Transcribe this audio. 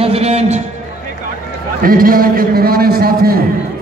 President, PTI के पुराने साथी।